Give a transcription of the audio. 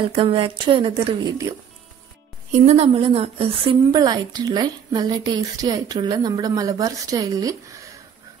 Welcome back to another video. ഇന്ന് നമ്മൾ സിമ്പിളായിട്ടുള്ള നല്ല ടേസ്റ്റി ആയിട്ടുള്ള നമ്മുടെ മലബാർ സ്റ്റൈലിൽ